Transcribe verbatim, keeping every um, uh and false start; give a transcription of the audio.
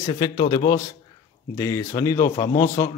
Efecto de voz de sonido famoso.